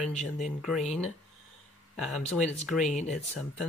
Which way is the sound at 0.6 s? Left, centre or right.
Centre.